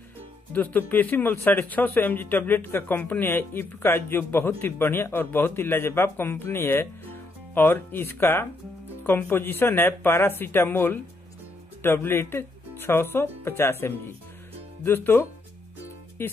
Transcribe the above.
दोस्तों Pacimol 650 mg tablet का company है इपका, जो बहुत ही बढ़िया और बहुत ही लाजवाब कंपनी है और इसका कंपोजिशन है paracetamol tablet 650 mg। दोस्तों इस